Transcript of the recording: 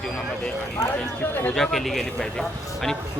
जीवनामध्ये आणि नद्यांची पूजा केली गेली पाहिजे आणि.